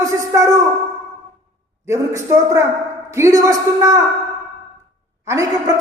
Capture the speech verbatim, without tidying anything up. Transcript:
నివసిస్తారు. దేవునికి స్తోత్రం. కీడు వస్తున్నా, అనేక.